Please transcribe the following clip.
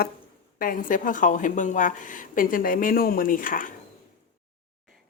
แต่งใส่พาข้าวให้เบิ่งว่าเป็นจั่งใดเมนูมื้อนี้ค่ะ